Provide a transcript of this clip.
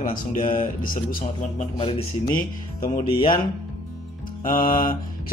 Langsung dia diserbu sama teman-teman kemarin di sini. Kemudian.